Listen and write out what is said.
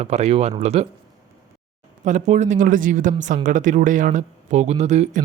പറയുവാനുള്ളത്. പലപ്പോഴും നിങ്ങളുടെ ജീവിതം സങ്കടത്തിലൂടെയാണ് പോകുന്നത്.